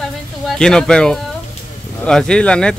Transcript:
Kino, pero así la neta.